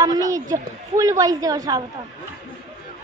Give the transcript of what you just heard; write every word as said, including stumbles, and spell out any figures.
Mummy full voice दिएको छ अब त।